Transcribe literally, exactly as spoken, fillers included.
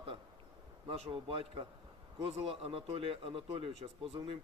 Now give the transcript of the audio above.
Нашого батька Козела Анатолія Анатолійовича з позивним.